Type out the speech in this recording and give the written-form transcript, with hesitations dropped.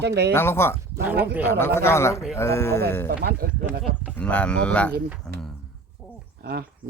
จังใด นั่งลงพ่อ นั่งลง นั่งลงเจ้าละ เออ ประมาณเอิกนั่นแหละครับ นั่นละ เห็น อ่ะ